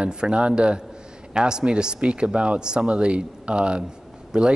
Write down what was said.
And Fernanda asked me to speak about some of the